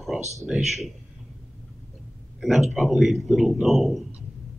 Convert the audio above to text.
Across the nation. And that's probably little known.